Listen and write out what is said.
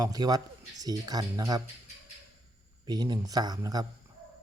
ออกที่วัดศรีขันนะครับ ปี13นะครับ